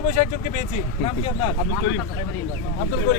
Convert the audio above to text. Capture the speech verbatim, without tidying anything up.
বসে একজনকে পেয়েছি, নাম কি আপনার? আব্দুল করিম। আব্দুল করিম।